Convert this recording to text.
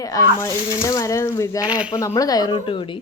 മുരിങ്ങന്റെ മരം വീഴാനായപ്പോൾ നമ്മൾ കയറിട്ട് കൂടി.